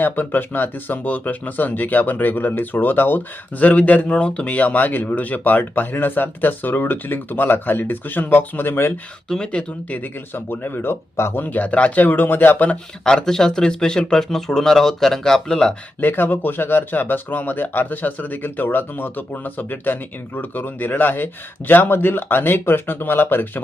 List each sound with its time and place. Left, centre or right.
0.0 s speech: left
9.3 s speech: centre
9.9 s speech: left
11.4 s speech: left
13.1 s speech: centre
16.0 s speech: left